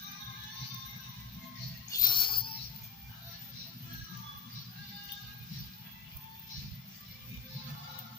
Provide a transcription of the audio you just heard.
(no speech)